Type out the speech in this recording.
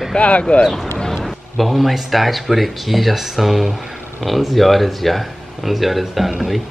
Carro agora. Bom, mais tarde por aqui, já são 11 horas já, 11 horas da noite.